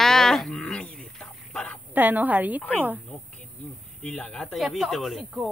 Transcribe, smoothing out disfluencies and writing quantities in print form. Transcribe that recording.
Mire, está bravo. Está enojadito. Ay, no, qué niño. Y la gata, ya viste, Bolívar.